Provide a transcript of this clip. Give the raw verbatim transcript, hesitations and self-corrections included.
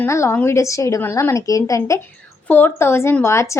Long videos చేయడం వల్ల మనకి ఏంటంటే four thousand watch.